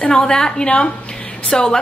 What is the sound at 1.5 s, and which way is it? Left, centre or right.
Speech, centre.